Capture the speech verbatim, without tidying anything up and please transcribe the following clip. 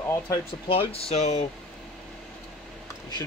All types of plugs, so you should.